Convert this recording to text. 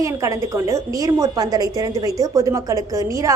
கலந்து கொண்டு நீர்மோர் பந்தலை திறந்து வைத்து பொதுமக்களுக்கு நீர்.